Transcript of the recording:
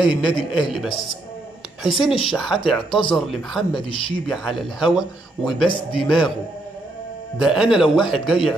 النادي الأهلي بس. حسين الشحات اعتذر لمحمد الشيبي على الهوا وبس دماغه. ده أنا لو واحد جاي.